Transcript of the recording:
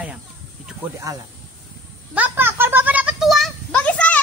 Ayam, itu kode alam. Bapak, kalau Bapak dapat uang, bagi saya.